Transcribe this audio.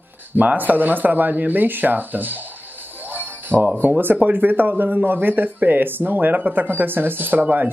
Mas tá dando umas travadinhas bem chatas. Ó, como você pode ver, tá rodando 90 FPS. Não era pra tá acontecendo essas travadinhas.